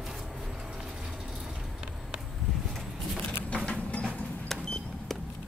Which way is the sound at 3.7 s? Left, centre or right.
Left.